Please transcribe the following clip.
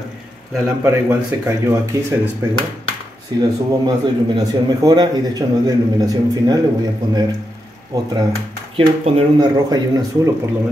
La lámpara igual se cayó aquí, se despegó. Si le subo más la iluminación mejora, y de hecho no es la iluminación final, le voy a poner otra. Quiero poner una roja y una azul, o por lo menos.